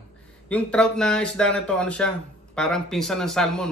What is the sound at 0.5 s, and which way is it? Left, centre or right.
Speech, centre.